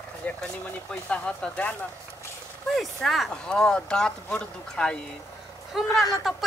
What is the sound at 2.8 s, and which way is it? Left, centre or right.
Speech, centre.